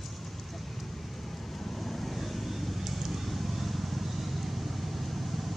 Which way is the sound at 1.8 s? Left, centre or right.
Centre.